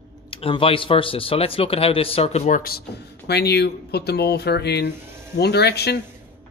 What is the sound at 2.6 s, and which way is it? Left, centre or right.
Speech, left.